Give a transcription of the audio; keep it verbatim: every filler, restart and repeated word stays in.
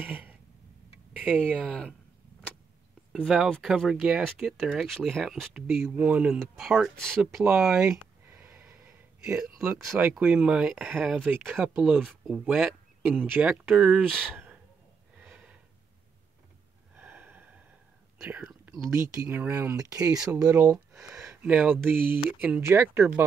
A uh, valve cover gasket. There actually happens to be one in the parts supply. It looks like we might have a couple of wet injectors. They're leaking around the case a little. Now the injector